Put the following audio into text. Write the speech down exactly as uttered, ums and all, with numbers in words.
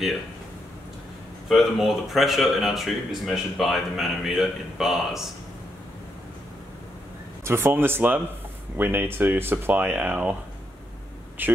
Here. Furthermore, the pressure in our tube is measured by the manometer in bars. To perform this lab, we need to supply our tube.